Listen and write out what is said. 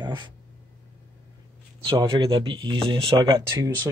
So I figured that'd be easy. So I got two. So